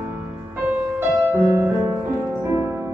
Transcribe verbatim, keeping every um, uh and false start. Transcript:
(no speech)